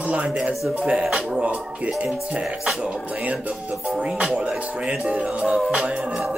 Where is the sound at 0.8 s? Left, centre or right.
Centre.